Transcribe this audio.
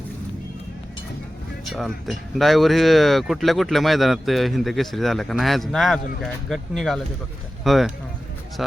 चालतंय. ड्रायव्हर हे कुठल्या कुठल्या मैदानात हिंद केसरी झाला का नाही अजून? नाही अजून काय, गट निघालं ते फक्त. होय.